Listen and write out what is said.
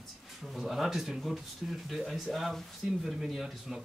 Because an artist will go to studio today. I have seen very many artists.